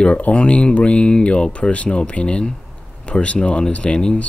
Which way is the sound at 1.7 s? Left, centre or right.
Left.